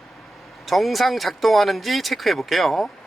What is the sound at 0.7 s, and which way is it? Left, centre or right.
Speech, centre.